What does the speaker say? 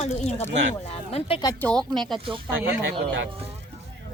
หรืออิหยังก็บ่ฮู้ล่ะมันเป็นกระจกแม่กระจกตั้งอยู่หม้องนี้ แท็กจาก